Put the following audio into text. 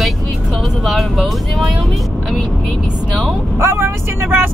Likely close a lot of roads in Wyoming. I mean, maybe snow? Oh, we're almost in Nebraska.